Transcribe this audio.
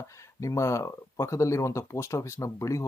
ನಿಮ್ಮ ಪಕ್ಕದಲ್ಲಿರುವಂಥ ಪೋಸ್ಟ್ ಆಫೀಸ್ನ ಬಳಿ.